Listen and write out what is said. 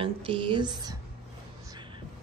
These.